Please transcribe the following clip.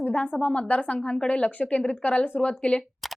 विधानसभा मतदारसंघांकडे लक्ष केंद्रित करायला सुरुवात केली.